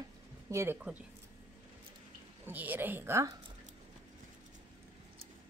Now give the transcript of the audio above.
ये देखो जी, ये रहेगा।